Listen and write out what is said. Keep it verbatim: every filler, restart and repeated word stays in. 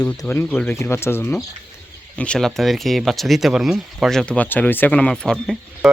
করতে পারেন কোয়েল পাখির বাচ্চার জন্য। ইনশাল্লাহ আপনাদেরকে বাচ্চা দিতে পারবো, পর্যাপ্ত বাচ্চা রয়েছে এখন আমার ফার্মে।